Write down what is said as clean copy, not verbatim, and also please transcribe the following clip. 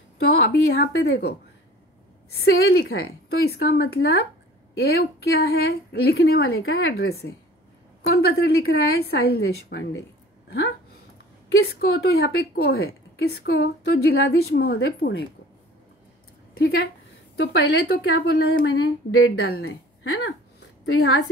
तो अभी यहाँ पे देखो से लिखा है, तो इसका मतलब ये क्या है, लिखने वाले का एड्रेस है। कौन पत्र लिख रहा है? साहिल देशपांडे। हाँ, किसको? तो यहाँ पे को है, किसको? तो जिलाधीश महोदय पुणे को। ठीक है, तो पहले तो क्या बोलना है मैंने, डेट डालना है, है ना। तो यहाँ से।